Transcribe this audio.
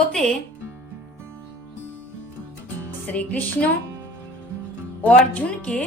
শ্রীকৃষ্ণ অর্জুনকে।